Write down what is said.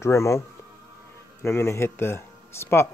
Dremel, and I'm going to hit the spot.